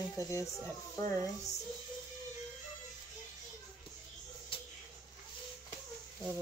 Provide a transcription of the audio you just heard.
Sprinkle this at first. A little.